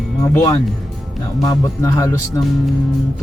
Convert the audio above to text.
Mga buwan na umabot na halos ng